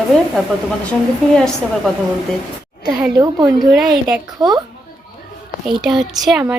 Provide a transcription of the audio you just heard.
তারপর তোমাদের সঙ্গে ফিরে আসছে আবার কথা বলতে। তো হ্যালো বন্ধুরা, এই দেখো, এইটা হচ্ছে আমার।